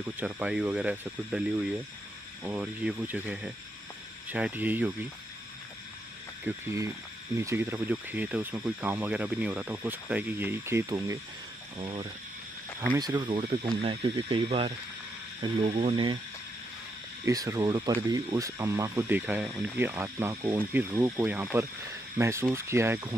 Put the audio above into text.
कुछ चारपाई वगैरह ऐसा कुछ डली हुई है और ये वो जगह है, शायद यही होगी, क्योंकि नीचे की तरफ जो खेत है उसमें कोई काम वगैरह भी नहीं हो रहा था। हो सकता है कि यही खेत होंगे। और हमें सिर्फ रोड पे घूमना है, क्योंकि कई बार लोगों ने इस रोड पर भी उस अम्मा को देखा है, उनकी आत्मा को, उनकी रूह को यहाँ पर महसूस किया है।